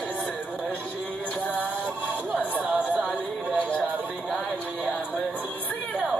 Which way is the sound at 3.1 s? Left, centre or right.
Left.